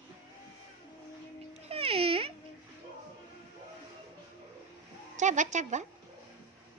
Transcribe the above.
Coba, coba.